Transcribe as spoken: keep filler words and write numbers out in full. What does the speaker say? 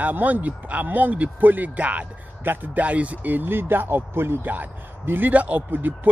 Among the among the polyguard, that there is a leader of polyguard. The leader of the.